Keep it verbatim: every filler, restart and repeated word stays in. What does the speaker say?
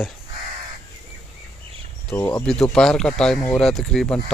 तो अभी दोपहर का टाइम हो रहा है तकरीबन।